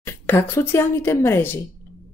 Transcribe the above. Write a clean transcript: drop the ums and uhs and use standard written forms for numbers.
Как социалните мрежи?